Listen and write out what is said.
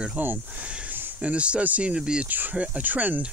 At home. And this does seem to be a trend.